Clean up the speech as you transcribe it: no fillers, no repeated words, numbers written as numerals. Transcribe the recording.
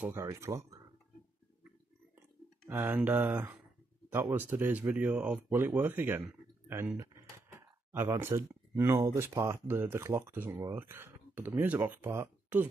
Golgari's clock. And that was today's video of Will It Work Again? And I've answered no, this part, the clock doesn't work, but the music box part does